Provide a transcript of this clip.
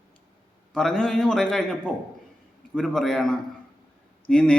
പറഞ്ഞു കഴിഞ്ഞ് കുറേ കഴിഞ്ഞപ്പോൾ ഇവർ പറയാണ്, നീ.